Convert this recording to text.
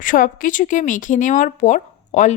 সব কিছুকে মেখে নেওয়ার পর অল্প।